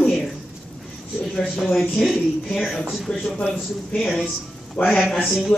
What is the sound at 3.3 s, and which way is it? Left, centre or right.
Speech, left.